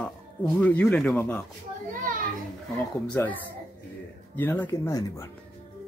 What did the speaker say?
Yule ndio mamako, mamako mzazi. Jina lake nani bwana?